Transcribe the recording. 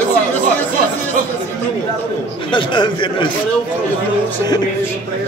Assim. Agora é o.